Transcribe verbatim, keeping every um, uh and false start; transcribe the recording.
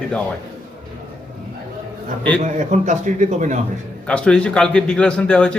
দেওয়া হয়। এখন কাস্টাডিতে কবে নেওয়া হয়েছে? কাস্টডি হয়েছে, কালকে ডিক্লারেশন দেওয়া হয়েছে।